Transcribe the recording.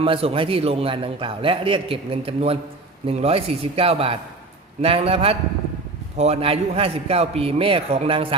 มาส่งให้ที่โรงงานดังกล่าว และเรียกเก็บเงินจำนวน 149 บาท นางนภัส พรอายุ 59 ปีแม่ของนางส